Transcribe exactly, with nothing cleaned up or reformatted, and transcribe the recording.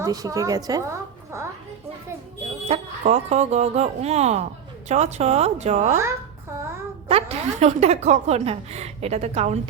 শিখে গেছে। ক খ গ ঘ ঙ চ ছ জ। তাট, ওটা ক খ না, এটা তো কাউন্ট।